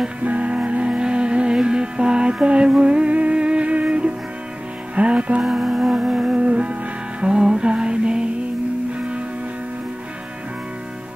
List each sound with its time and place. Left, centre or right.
0.2 s music: right
5.4 s music: centre